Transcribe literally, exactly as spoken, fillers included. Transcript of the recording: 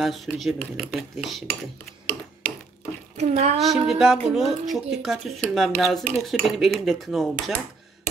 Ben süreceğim elime. Bekle şimdi. Kına, Şimdi ben bunu çok dikkatli sürmem lazım. Yoksa benim elim de kına olacak.